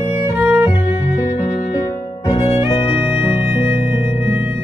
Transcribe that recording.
(no speech)